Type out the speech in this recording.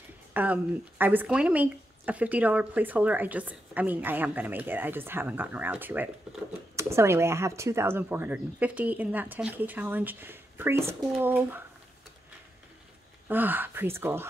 I was going to make a $50 placeholder. I am going to make it. I just haven't gotten around to it. So anyway, I have 2,450 in that 10K challenge. Preschool. Oh, preschool.